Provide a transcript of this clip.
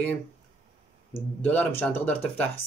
دولار مشان تقدر تفتح.